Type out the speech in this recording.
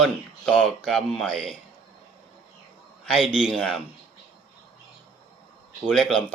นก่อกรรมใหม่ ให้ดีงาม ครูเล็กลำ